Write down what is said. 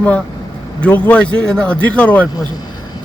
જોગવાઈ છે, એના અધિકારો આપ્યા છે.